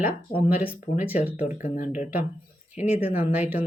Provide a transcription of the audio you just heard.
1.5 spoon ചേർത്ത് കൊടുക്കുന്നുണ്ട് കേട്ടോ. ഇനി ഇത് നന്നായിട്ടൊന്ന്